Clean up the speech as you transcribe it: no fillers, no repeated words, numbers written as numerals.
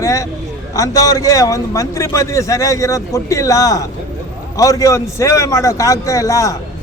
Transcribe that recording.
ಅಂಥವ್ರಿಗೆ ಒಂದು ಮಂತ್ರಿ ಪದವಿ ಸರಿಯಾಗಿರೋದು ಕೊಟ್ಟಿಲ್ಲ, ಅವ್ರಿಗೆ ಒಂದು ಸೇವೆ ಮಾಡೋಕ್ಕಾಗ್ತಾ ಇಲ್ಲ.